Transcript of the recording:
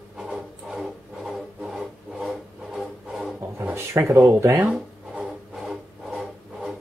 I'm going to shrink it all down.